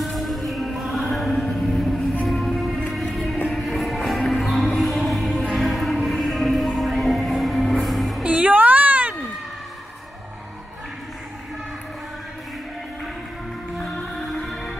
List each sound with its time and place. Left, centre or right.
0.0 s music: centre
8.2 s music: right
14.4 s music: centre